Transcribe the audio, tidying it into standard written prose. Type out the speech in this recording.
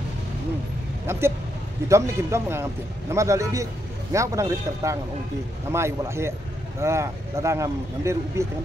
Ngam tip ki dom ne kim dom, nga ngam tip. Namar da leh bieit nga ba dang rit ka rta ngan ong ki, nga mai uba la heh. Lada ngam dei ruh u bieit.